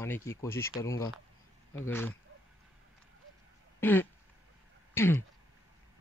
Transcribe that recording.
आने की कोशिश करूँगा अगर।